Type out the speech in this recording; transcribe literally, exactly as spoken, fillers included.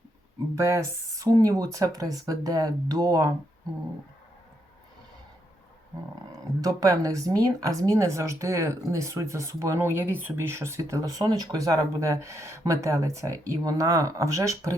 Без сумніву, це призведе до, до певних змін, а зміни завжди несуть за собою. Ну, уявіть собі, що світило сонечко, і зараз буде метелиця, і вона, а вже ж.